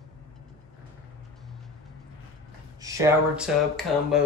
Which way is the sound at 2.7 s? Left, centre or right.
Centre.